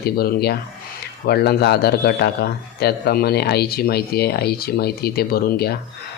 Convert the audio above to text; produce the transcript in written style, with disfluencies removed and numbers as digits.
भरून घ्या. वडिलांचा आधार कार्ड टाका. त्याचप्रमाणे आईची माहिती आहे, आईची माहिती इथे भरून घ्या.